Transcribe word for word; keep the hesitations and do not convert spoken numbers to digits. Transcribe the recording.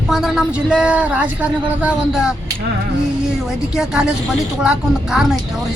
ಅಂದ್ರೆ ನಮ್ಮ ಜಿಲ್ಲೆ ರಾಜಕಾರಣಿಗಳದ ಒಂದು ಈ ಈ ವೈದ್ಯಕೀಯ ಕಾಲೇಜ್ ಬಲಿ ತಗೊಳಕ ಒಂದು ಕಾರಣ ಐತಿ ಅವ್ರ.